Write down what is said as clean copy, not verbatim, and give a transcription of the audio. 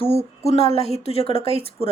तू कुणालाही तुझ्याकडं काहीच पुरा.